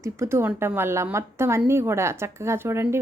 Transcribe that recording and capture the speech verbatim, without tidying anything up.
తిప్పుతూ ఉండటం వల్ల మొత్తం అన్నీ కూడా చక్కగా చూడండి.